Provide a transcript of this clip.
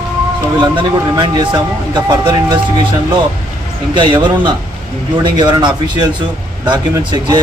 So వీళ్ళందరినీ కూడా remind చేశాము. ఇంకా ఫర్దర్ ఇన్వెస్టిగేషన్లో ఇంకా ఎవరున్నా, ఇంక్లూడింగ్ ఎవరైనా officials documents check.